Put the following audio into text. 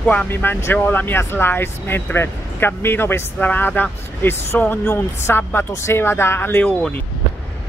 Qua mi mangerò la mia slice mentre cammino per strada e sogno un sabato sera da leoni.